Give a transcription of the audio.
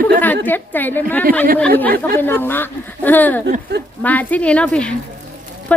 เจ็บใจเลยมาใหม่มื้อนี้ก็พี่น้องเนาะเออ มาที่นี่เนาะพี่